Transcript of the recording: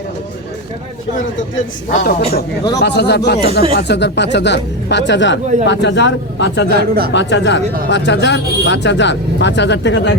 5000, 5000, 5000, 5000, 5000, 5000, 5000, 5000, 5000, 5000, 5000, 5000 টাকা।